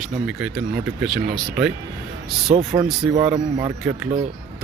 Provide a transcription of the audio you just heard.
మీకైతే నోటిఫికేషన్లు వస్తుంటాయి. సో ఫ్రెండ్స్, ఈ వారం మార్కెట్లో.